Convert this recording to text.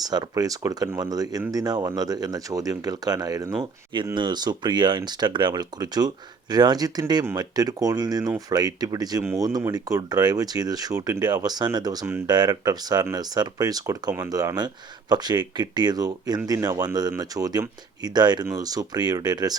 Surprise കൊടുക്കാൻ വന്നത് എന്തിനാ വന്നത് എന്ന ചോദ്യം കേൾക്കാനായിരുന്നു എന്ന് സുപ്രിയ ഇൻസ്റ്റാഗ്രാമിൽ കുറിച്ചു. രാജ്യത്തിന്റെ മറ്റൊരു കോണിൽ നിന്നും ഫ്ലൈറ്റ് പിടിച്ച് 3 മണിക്കൂർ ഡ്രൈവ് ചെയ്ത് ഷൂട്ടിന്റെ അവസാന ദിവസം ഡയറക്ടർ സാറിന് സർപ്രൈസ് കൊടുക്കാൻ വന്നതാണ്. പക്ഷേ കിട്ടിയതോ എന്തിനാ വന്നതെന്ന ചോദ്യം. ഇതായിരുന്നു സുപ്രിയയുടെ.